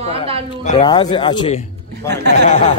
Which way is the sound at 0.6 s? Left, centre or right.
Centre.